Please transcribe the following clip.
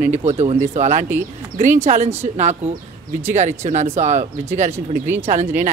నిండిపోతూ ఉంది. సో అలాంటి green challenge నాకు విజ్జి గారు ఇచ్చి ఉన్నారు. సో ఆ విజ్జి గారు ఇచ్చినటువంటి గ్రీన్ ఛాలెంజ్ నేను.